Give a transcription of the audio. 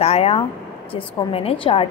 बताया, जिसको मैंने चार्ट।